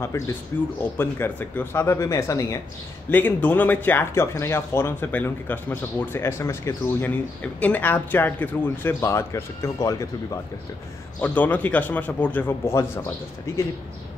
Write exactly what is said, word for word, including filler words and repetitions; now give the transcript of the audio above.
पे dispute open कर सकते हो। सादा पे में ऐसा नहीं है, लेकिन दोनों में चैट के ऑप्शन है कि आप फ़ौरन से पहले उनके कस्टमर सपोर्ट से एसएमएस के थ्रू यानी इन ऐप चैट के थ्रू उनसे बात कर सकते हो, कॉल के थ्रू भी बात कर सकते हो। और दोनों की कस्टमर सपोर्ट जो है वो बहुत ज़बरदस्त है, ठीक है जी।